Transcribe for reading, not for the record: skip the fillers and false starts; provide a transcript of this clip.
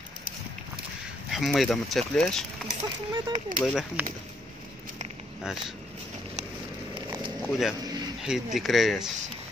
حميضه ما تاكلهاش؟ بصح حميضه. والله الا حميضه. اش كلها حيد الذكريات.